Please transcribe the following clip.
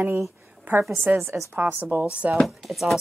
Many purposes as possible, so it's all.